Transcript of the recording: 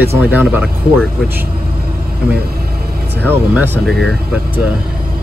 It's only down about a quart, which, I mean, it's a hell of a mess under here, but.